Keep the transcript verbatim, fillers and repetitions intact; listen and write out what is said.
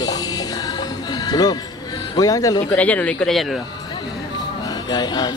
Belum. Goyang aja lu. Ikut aja dulu, ikut aja dulu. Bagai.